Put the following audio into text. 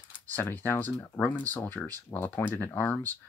70,000 Roman soldiers, well appointed in arms,